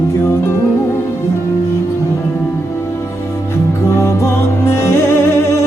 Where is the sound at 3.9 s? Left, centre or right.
Left.